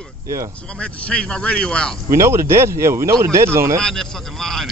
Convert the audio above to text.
Yeah. So I'm gonna have to change my radio out. We know where the dead. Yeah, we know where the dead zone at. Behind that fucking line.